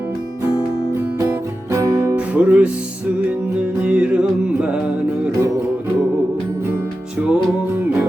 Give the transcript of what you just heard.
부를 수 있는 이름만으로도 좋으며.